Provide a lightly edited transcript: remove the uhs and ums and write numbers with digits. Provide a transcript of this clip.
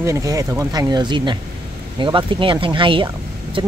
Nguyên cái hệ thống âm thanh zin này. Nếu các bác thích nghe âm thanh hay á, chất.